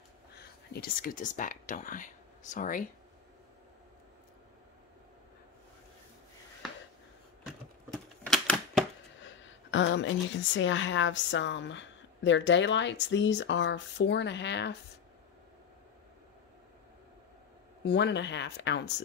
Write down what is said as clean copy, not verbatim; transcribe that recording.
I need to scoot this back, don't I? Sorry. And you can see I have some, their Daylights. These are 4.5, 1.5 ounces.